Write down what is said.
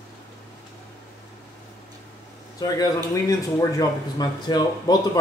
Sorry guys, I'm leaning towards y'all because my tail, both of